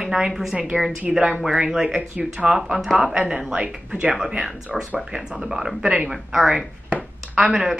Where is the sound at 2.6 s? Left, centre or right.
Centre.